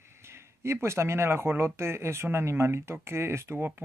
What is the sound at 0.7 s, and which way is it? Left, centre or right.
Speech, right.